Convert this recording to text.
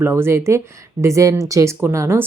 Blouse అయితే design చేసుకున్నాను.